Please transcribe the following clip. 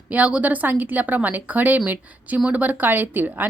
मी अगोदर सांगितल्याप्रमाणे खडे मीठ, चिमूटभर काळे तीळ.